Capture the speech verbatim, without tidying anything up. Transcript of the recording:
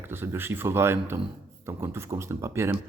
To sobie szlifowałem tą, tą kątówką z tym papierem.